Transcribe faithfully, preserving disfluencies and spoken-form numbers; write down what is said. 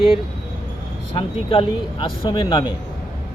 এর শান্তিকালী আশ্রমের নামে।